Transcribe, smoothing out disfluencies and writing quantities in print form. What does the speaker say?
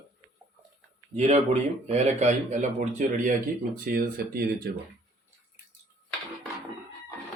ജീരകപ്പൊടിയും ഏലക്കായും എല്ലാം പൊടിച്ച് റെഡിയാക്കി മിക്സ് ചെയ്ത് സെറ്റ് ചെയ്ത് വെച്ചേക്കാം.